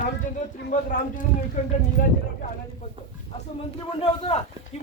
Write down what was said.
रामचंद्र त्रिंबक, रामचंद्र निळकंठ, नीलाजी रावटे, अनाजी पंत असं मंत्रिमंडळ होतं ना की.